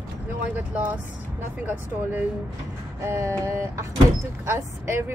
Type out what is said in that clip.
No one got lost, nothing got stolen. Ahmed took us.